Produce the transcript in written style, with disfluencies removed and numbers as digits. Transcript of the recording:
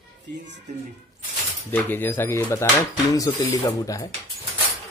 300 तिल्ली। देखिए जैसा कि ये बता रहे हैं 300 तिल्ली का बूटा है।